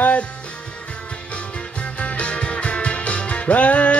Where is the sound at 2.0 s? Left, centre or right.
Left.